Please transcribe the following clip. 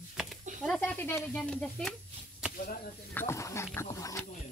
Wala si Ate Deli dyan, Justin? Wala na sa iba.